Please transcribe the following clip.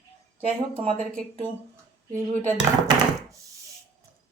যাই হোক, তোমাদেরকে একটু রিভিউটা দিই।